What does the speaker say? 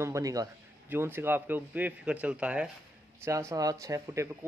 Company का zone से आपके बेफिक्र चलता है, 4 7 6 फुटे पे।